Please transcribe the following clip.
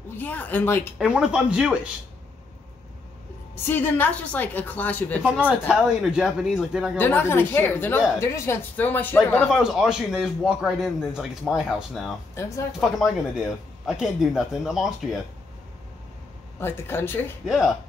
Well, yeah, and like... And what if I'm Jewish? See, then that's just like a clash of interests. If I'm not Italian or Japanese, like they're not gonna. They're not gonna care. They're not. Yeah. They're just gonna throw my shit around. Like, what if I was Austrian? They just walk right in and it's like it's my house now. Exactly. What the fuck am I gonna do? I can't do nothing. I'm Austria. Like the country? Yeah.